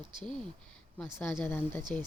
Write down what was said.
వచ్చి మసాజ్ అదంతా చేసి.